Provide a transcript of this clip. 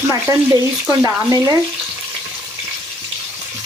Mutton ಬೇಯಿಸ್ಕೊಂಡು ಆಮೇಲೆ.